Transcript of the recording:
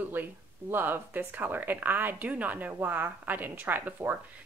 Love this color, and I do not know why I didn't try it before.